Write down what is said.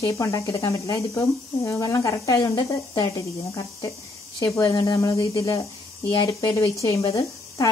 Shape ഉണ്ടാക്കിയെടുക്കാൻ പറ്റില്ല. ഇതിപ്പം വെള്ളം കറക്റ്റ് ആയതുകൊണ്ട് ഇത് ഇതായിട്ടിരിക്കുന്നു. കറക്റ്റ് ഷേപ്പ് വരുന്നുണ്ട്. നമ്മളത് ഇതിൽ ഈ അരിപ്പയിൽ വെച്ച് കഴിയുമ്പോൾ അത്.